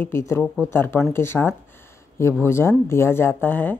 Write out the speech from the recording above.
पितरों को तर्पण के साथ ये भोजन दिया जाता है।